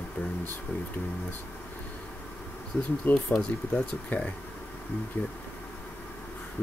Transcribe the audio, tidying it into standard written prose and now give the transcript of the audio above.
Burns' way of doing this. So this one's a little fuzzy, but that's okay. You get